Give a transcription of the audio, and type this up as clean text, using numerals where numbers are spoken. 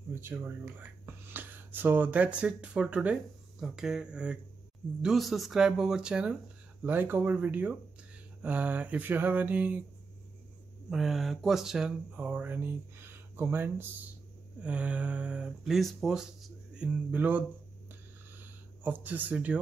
whichever you like. So that's it for today. Okay, do subscribe our channel, like our video. If you have any question or any comments, please post in below of this video.